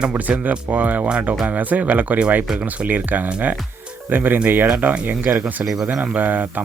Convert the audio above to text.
இடம் பிடிச்சிருந்தா ஓனர்ட்ட உட்காந்து பேச விலை குறைய வாய்ப்பு இருக்குன்னு சொல்லியிருக்காங்கங்க. அதேமாதிரி இந்த இடம் எங்கே இருக்குன்னு சொல்லி பார்த்தா நம்ம.